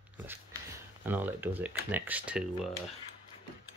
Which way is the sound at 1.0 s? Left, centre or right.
Centre.